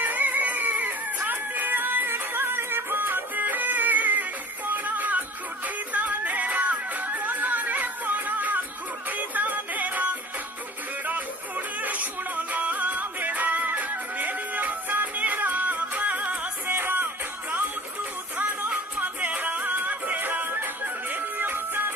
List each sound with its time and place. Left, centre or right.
0.0 s music: right
18.4 s music: right